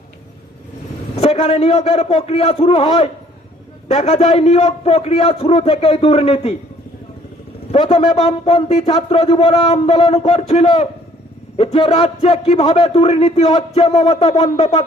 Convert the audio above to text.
সেখানে নিয়োগের প্রক্রিয়া শুরু হয়। দেখা যায় নিয়োগ প্রক্রিয়া শুরু থেকেই দুর্নীতি। প্রথমে বামপন্থী ছাত্র যুবরা আন্দোলন করছিল যে রাজ্যে কিভাবে দুর্নীতি হচ্ছে মমতা বন্দ্যোপাধ্যায়।